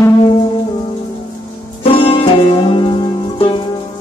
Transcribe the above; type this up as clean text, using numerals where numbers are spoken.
(no speech)